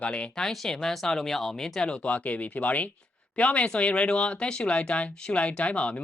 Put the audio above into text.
ကလည်းနှိုင်းယှဉ်မှန်းဆလို့မရအောင်မြင့်တက်လို့သွားခဲ့ပြီဖြစ်ပါတယ်။ပြောမယ်ဆိုရင်ရိုနယ်ဒိုကအသက်ရှူလိုက်တိုင်းရှူလိုက်တိုင်းမှာ။